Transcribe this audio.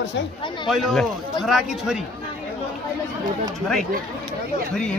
पहिलो छोरा कि छोरी? छोरै छोरी।